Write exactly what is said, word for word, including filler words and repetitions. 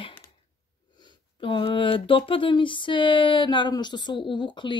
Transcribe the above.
E, dopada mi se, naravno što su uvukli.